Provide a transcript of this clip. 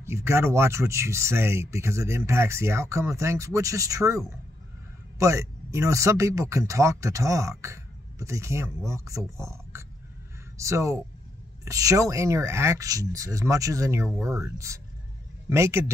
You've got to watch what you say because it impacts the outcome of things, which is true. But, you know, some people can talk the talk, but they can't walk the walk. So show in your actions as much as in your words. Make a